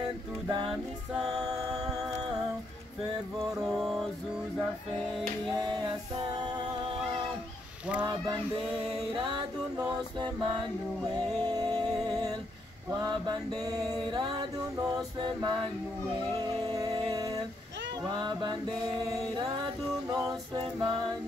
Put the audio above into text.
Da missão, fervorosos a fé e em ação, com a bandeira do nosso Emanuel, com a bandeira do nosso Emanuel, com a bandeira do nosso Emanuel.